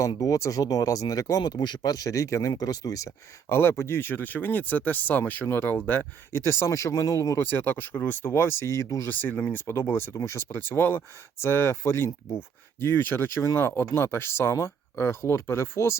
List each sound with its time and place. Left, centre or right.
0.2 s speech: left
1.4 s speech: left
2.5 s speech: left
3.5 s speech: left
6.3 s speech: left
7.3 s speech: left
9.0 s speech: left